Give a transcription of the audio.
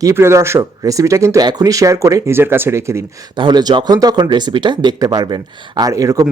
কি প্রিয় দর্শক, রেসিপিটা কিন্তু এখনই শেয়ার করে নিজের কাছে রেখে দিন, তাহলে যখন তখন রেসিপিটা দেখতে পারবেন। আর এরকম।